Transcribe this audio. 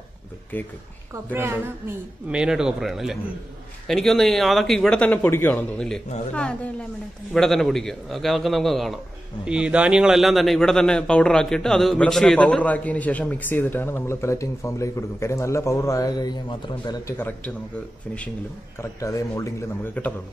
ഇത് cake. കൊപ്രയാണ് main. മെയിനായിട്ട് കൊപ്രയാണ് അല്ലേ? എനിക്കൊന്ന് അതൊക്കെ ഇവിടെ തന്നെ പൊടിക്കുകയാണെന്ന് തോന്നുന്നില്ലേ? അതെല്ലാം ഇവിടെ തന്നെ. ഇവിടെ തന്നെ പൊടിക്കുക. അതൊക്കെ നമുക്ക് കാണാം. ഈ ധാന്യങ്ങളെല്ലാം തന്നെ ഇവിടെ തന്നെ പൗഡർ ആക്കിയിട്ട് അത് മിക്സ് ചെയ്തിട്ട് പൗഡർ ആക്കിയതിന് ശേഷം മിക്സ് ചെയ്തിട്ടാണ് നമ്മൾ പെലറ്റിംഗ് ഫോമിലേക്ക് കൊടുക്കുന്നത്. കാര്യം നല്ല പൗഡർ ആയി കഴിഞ്ഞാൽ മാത്രമേ പെലറ്റ് കറക്റ്റ് നമുക്ക് ഫിനിഷിങ്ങിലും കറക്റ്റ് അതേ മോൾഡിങ്ങിലും നമുക്ക് കിട്ടത്തുള്ളൂ.